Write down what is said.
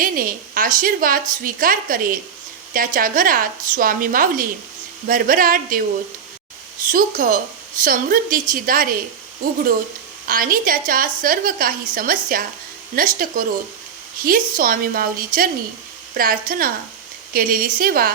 आशीर्वाद स्वीकार करेल त्याच्या घरात स्वामी माऊली भरभराट देवोत, सुख समृद्धीची दारे उघडोत आणि त्याच्या सर्व काही समस्या नष्ट करोत, हीच स्वामी माऊली चरणी प्रार्थना. केलेली सेवा.